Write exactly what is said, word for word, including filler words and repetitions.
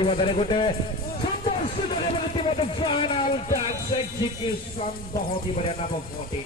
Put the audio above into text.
ଗୋଟେ ସୁନ୍ଦର ସୁଯୋଗ ଏବଂ ଇତିମଧ୍ୟରେ final touch execution ବହୁତ ହି ବଢିଆ, ନମ୍ବର ଫୋର୍ଟିନ୍।